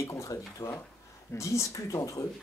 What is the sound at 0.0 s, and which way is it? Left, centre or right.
Speech, left.